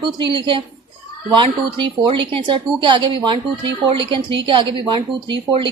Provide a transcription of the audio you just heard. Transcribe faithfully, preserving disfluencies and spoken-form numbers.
To three लिखें, one two three four लिखें। Sir to के आगे भी one two three four लिखें, थ्री के आगे भी one two three four लिखें।